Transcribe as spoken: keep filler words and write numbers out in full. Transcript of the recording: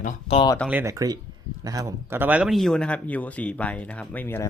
เนาะก็ต้องเล่นแต่ cri นะครับผมก็ต่อไปก็เป็น heal นะครับ heal สี่ใบนะครับไม่มีอะไร